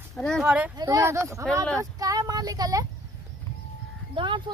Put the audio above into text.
अरे अरे तुम्हारा दोस्त, हमारा दोस्त काहे मार निकले? गांव।